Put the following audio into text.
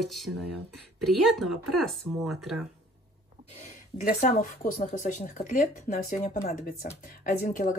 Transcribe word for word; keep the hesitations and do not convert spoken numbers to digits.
Приятного просмотра! Для самых вкусных и сочных котлет нам сегодня понадобится один килограмм.